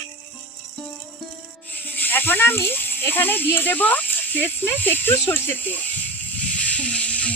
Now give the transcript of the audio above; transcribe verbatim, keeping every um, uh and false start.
এখন আমি এখানে দিয়ে দেব শেষমেশ একটু সর্ষের তেল।